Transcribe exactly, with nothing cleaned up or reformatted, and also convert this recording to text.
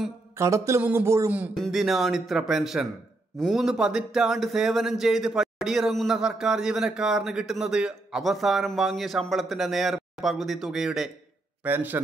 കടത്തിൽ മുങ്ങുമ്പോഴും എന്തിനാണിത്ര pension? മൂന്ന് പതിറ്റാണ്ട് സേവനം ചെയ്ത് പടിയിറങ്ങുന്ന സർക്കാർ ജീവനക്കാരന് കിട്ടുന്നത് അവസാനം വാങ്ങിയ ശമ്പളത്തിന്റെ നേർ പകുതി തുകയുടെ പെൻഷൻ.